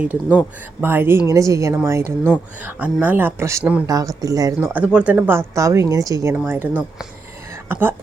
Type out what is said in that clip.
ഭാര്യ ഇങ്ങനെ ചെയ്യണമായിരുന്നു, എന്നാൽ ആ പ്രശ്നം ഉണ്ടാകത്തില്ലായിരുന്നു. അതുപോലെ തന്നെ ഭർത്താവ് ഇങ്ങനെ ചെയ്യണമായിരുന്നു. അപ്പം.